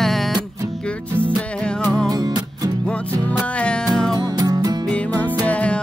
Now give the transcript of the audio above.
Get yourself, once in my house, me myself.